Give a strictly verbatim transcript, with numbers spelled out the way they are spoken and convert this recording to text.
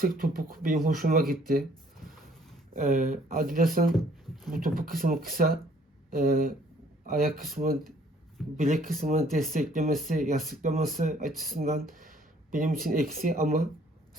Topuk benim hoşuma gitti. Ee, Adidas'ın bu topuk kısmı kısa, e, ayak kısmı, bilek kısmını desteklemesi, yastıklaması açısından benim için eksi ama.